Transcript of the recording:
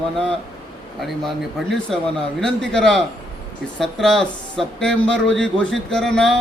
आणि माननीय फडणवीस साहेबांना विनंती करा की 17 सप्टेंबर रोजी घोषित करा ना.